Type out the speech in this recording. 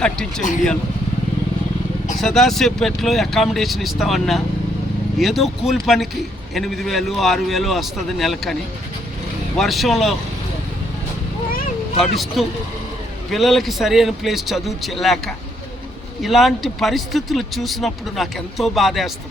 కట్టించాం ఇండియాలో. సదాశివపేటలో అకామిడేషన్ ఇస్తామన్నా ఏదో కూలి పనికి 8,000 6,000 వస్తుంది నెలకని వర్షంలో తడుస్తూ పిల్లలకి సరైన ప్లేస్ చదువు లేక ఇలాంటి పరిస్థితులు చూసినప్పుడు నాకు ఎంతో బాధేస్తుంది.